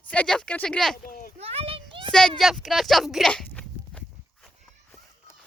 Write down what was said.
Sędzia wkracza w grę. No ale nie. Sędzia wkracza w grę.